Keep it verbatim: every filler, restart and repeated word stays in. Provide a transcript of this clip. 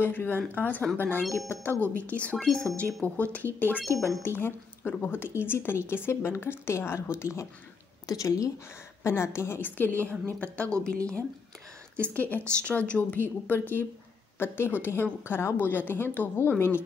Everyone, आज हम बनाएंगे पत्ता गोभी की सूखी सब्जी। बहुत ही टेस्टी बनती है और बहुत इजी तरीके से बनकर तैयार होती है। तो चलिए बनाते हैं। इसके लिए हमने पत्ता गोभी ली है, जिसके एक्स्ट्रा जो भी ऊपर के पत्ते होते हैं वो ख़राब हो जाते हैं, तो वो हमें।